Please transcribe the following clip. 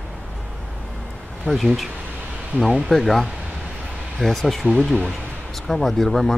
Pra gente não pegar essa chuva de hoje. A escavadeira vai